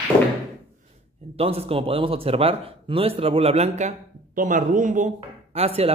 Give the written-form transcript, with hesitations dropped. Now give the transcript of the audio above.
Entonces, como podemos observar, nuestra bola blanca toma rumbo hacia la